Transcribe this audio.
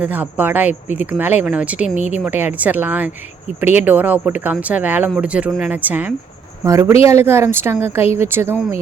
அப்பாடா, இதுக்கு மேலே இவனை வச்சுட்டு மீதி முட்டையை அடிச்சிடலாம், இப்படியே டோராவை போட்டு காமிச்சா வேலை முடிஞ்சிரும்னு நினச்சேன். மறுபடியும் அழுக ஆரம்பிச்சிட்டாங்க கை வச்சதும்.